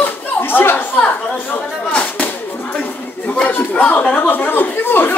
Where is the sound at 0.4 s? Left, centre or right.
Left.